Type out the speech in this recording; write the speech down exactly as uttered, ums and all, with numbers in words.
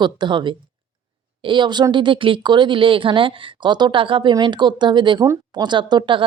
করতে হবে। এই অপশনটিতে ক্লিক করে দিলে এখানে কত টাকা পেমেন্ট করতে হবে দেখুন, পঁচাত্তর টাকা।